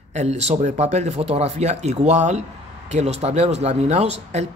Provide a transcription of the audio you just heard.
Sobre el papel de fotografía, igual que los tableros laminados. El.